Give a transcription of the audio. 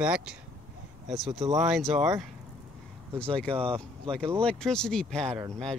Effect. That's what the lines are. Looks like an electricity pattern.